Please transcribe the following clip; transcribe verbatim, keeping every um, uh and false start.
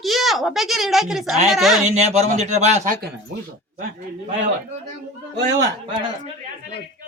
ಒಬ್ಬಾಕಿರಿ ಇಡಾಕಿರಿ. ಆಯ್ತು, ನಿನ್ನೆ ಬರ ಮುಂದಿಟ್ರೆ ಬಾ, ಸಾಕು, ಮುಗಿಸು. ಬಾ ಬಾ ಯವ್ವ. ಓ ಯವ್ವ, ಬಾ.